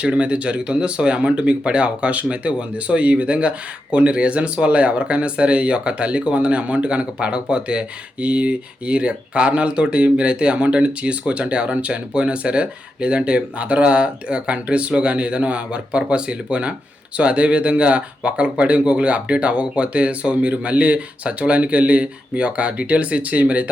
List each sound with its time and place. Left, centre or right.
0.0 s speech: right